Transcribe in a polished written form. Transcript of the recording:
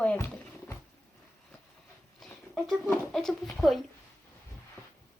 Koyabilirim. Ete puf, ete puf koy.